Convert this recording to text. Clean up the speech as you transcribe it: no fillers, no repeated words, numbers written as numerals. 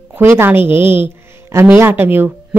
ခွေးသားလေးရေအမေကတမျိုး။